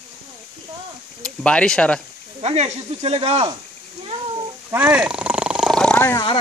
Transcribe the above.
बारिश आ रहा। कहाँ गया? शिशु चलेगा? कहाँ है? आ रहा।